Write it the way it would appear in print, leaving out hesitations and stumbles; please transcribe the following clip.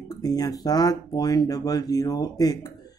અહીંયા 7.001.